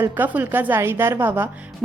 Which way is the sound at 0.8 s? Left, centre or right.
Right.